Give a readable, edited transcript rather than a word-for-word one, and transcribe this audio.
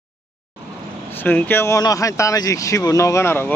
Chwng khe mono hai tanai se khibo nogana rogo.